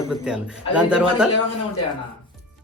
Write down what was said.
కృత్యాలు. దాని తర్వాత లేవంగానే ఉంటాయి అన్న.